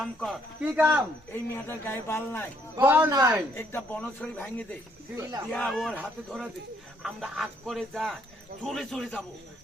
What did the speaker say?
কাম কর। কি কাম? এই মেয়েটার গায়ে বাল নাই। বল নাই। একটা বনছড়ি ভাঙিয়ে দে, দিয়া ওর হাতে ধরে দে, আমরা আগ করে যা জোরে জোরে যাবো।